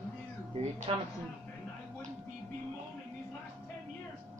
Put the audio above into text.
Here he comes. I wouldn't be bemoaning these last 10 years.